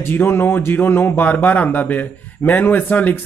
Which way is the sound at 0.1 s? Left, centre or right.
Left.